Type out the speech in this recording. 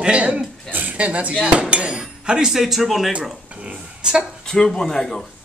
Pin. Pin, that's easy. Yeah. Pin. How do you say Turbonegro? Turbonegro.